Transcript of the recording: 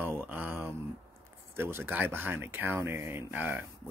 There was a guy behind the counter, and I